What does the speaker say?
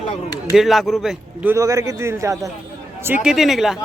1.5 लाख रुपये. दूध वगैरे किती दिलं ते आता? चीक किती निघला?